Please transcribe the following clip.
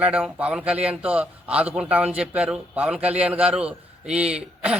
పవన్ కళ్యాణ్తో ఆదుకుంటామని చెప్పారు. పవన్ కళ్యాణ్ గారు ఈ